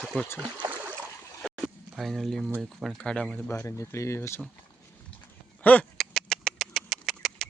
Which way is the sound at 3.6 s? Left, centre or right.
Left.